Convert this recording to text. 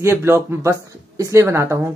ये ब्लॉग बस इसलिए बनाता हूँ।